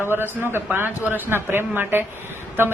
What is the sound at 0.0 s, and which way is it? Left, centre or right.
A woman's voice, right.